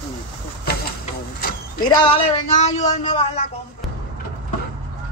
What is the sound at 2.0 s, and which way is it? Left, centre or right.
Speech, centre.